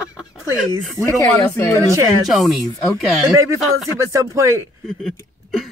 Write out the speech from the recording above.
Please. We don't want to see you in the same chonies. Okay. The baby falls asleep at some point.